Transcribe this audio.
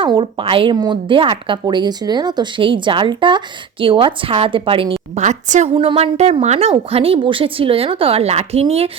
ওর পায়ের মধ্যে আটকা পড়ে গেছিলো জানো তো, সেই জালটা কেউ আর ছাড়াতে পারেনি। বাচ্চা হনুমানটার মা না ওখানেই বসেছিল জানো তো, আর লাঠি নিয়ে।